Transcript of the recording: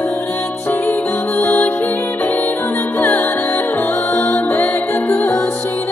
れ違う日々の中でおめ隠し。